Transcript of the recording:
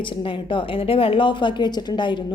വെച്ചിട്ടുണ്ടായിരുന്നു കേട്ടോ. എന്നിട്ട് വെള്ളം ഓഫാക്കി വെച്ചിട്ടുണ്ടായിരുന്നു.